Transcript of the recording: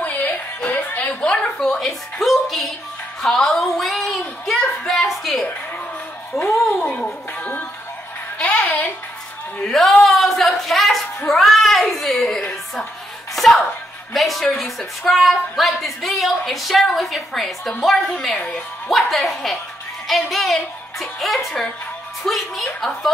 Win is a wonderful and spooky Halloween gift basket. Ooh. And loads of cash prizes. So, make sure you subscribe, like this video, and share it with your friends. The more the merrier. What the heck? And then, to enter, tweet me a photo.